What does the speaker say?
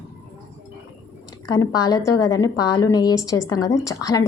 కానీ పాలతో కదండి, పాలు నెయ్యి వేసి చేస్తాం కదా, చాలా అంటే.